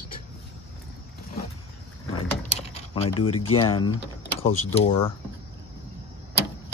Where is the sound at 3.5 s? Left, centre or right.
Centre.